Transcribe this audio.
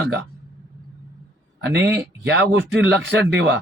नका आणि ह्या गोष्टी लक्षात ठेवा.